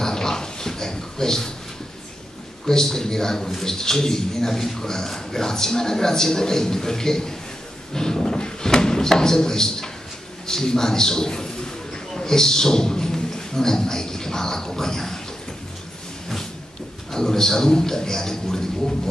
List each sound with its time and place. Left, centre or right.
0.0 s a sound: left
2.6 s a man's voice: centre
7.9 s drawer open or close: left
10.4 s a man's voice: left
17.1 s a man's voice: centre